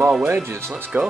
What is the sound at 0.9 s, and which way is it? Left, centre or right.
Speech, right.